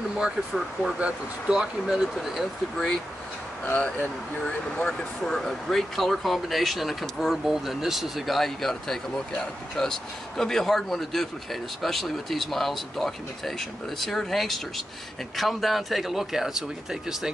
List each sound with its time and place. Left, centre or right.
0.2 s speech: centre
3.6 s speech: left
5.2 s speech: centre
8.4 s speech: centre